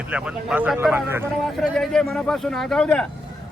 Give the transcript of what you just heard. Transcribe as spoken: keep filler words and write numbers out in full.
घेतले आपण, पासष्टला मागणी झाली. वासरं जय जय मनापासून. हा, जाऊ द्या.